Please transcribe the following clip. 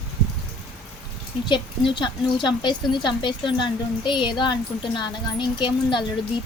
నువ్వు చంపేస్తుంది చంపేస్తుంది అంటుంటే ఏదో అనుకుంటున్నా అనగానే ఇంకేముంది అల్లుడు.